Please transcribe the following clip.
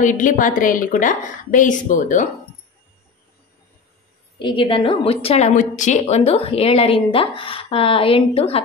ಇಡ್ಲಿ ಪಾತ್ರೆಯಲ್ಲಿ ಕೂಡ ಬೇಯಿಸ್ಬೋದು. ಈಗ ಇದನ್ನು ಮುಚ್ಚಳ ಮುಚ್ಚಿ ಒಂದು 7ರಿಂದ 8-10.